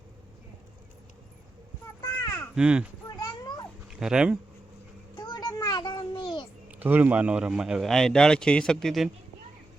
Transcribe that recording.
રમ ધૂળમાં નો રમાય હવે. આ ડાળ ખી શકતી હતી ને.